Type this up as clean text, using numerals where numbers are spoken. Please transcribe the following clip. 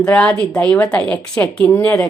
ఇంద్రాది దైవత యక్ష కిన్నెర.